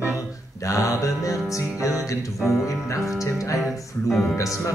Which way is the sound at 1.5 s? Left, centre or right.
Left.